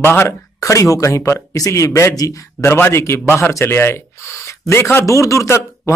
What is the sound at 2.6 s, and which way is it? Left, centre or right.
Speech, left.